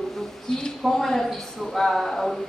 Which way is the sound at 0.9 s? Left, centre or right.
Centre.